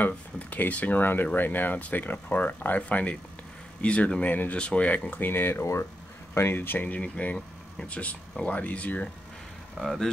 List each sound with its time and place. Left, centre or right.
0.0 s speech: left
5.3 s speech: left
5.6 s speech: left
6.3 s speech: left
6.9 s speech: left
9.8 s speech: centre